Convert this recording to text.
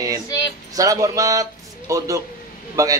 Sip. Salam hormat untuk Bang.